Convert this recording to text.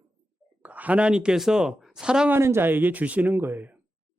하나님께서 사랑하는 자에게 주시는 거예요.